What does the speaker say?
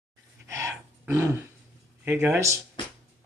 Hey guys.